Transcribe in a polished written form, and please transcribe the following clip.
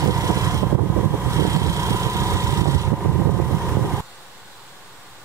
(no speech)